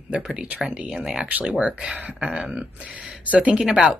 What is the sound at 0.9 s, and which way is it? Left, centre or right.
Speech, centre.